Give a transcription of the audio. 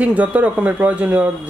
যত রকমের প্রয়োজনীয়।